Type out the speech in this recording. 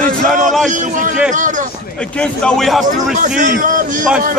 Eternal life is a gift that we have to receive by faith.